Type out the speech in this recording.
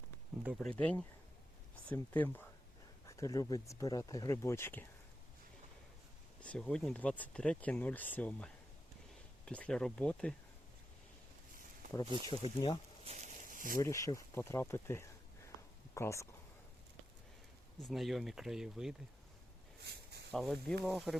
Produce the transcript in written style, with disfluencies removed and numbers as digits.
Добрий день всім тим, хто любить збирати грибочки. Сьогодні 23.07. Після роботи робочого дня вирішив потрапити у казку. Знайомі краєвиди. Але білого гриба.